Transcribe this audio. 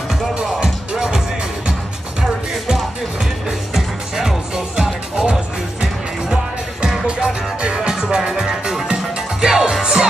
Sun Ra, Rebel Z, Caribbean Rock in the Indies, Channel, So Sonic, All Just Go!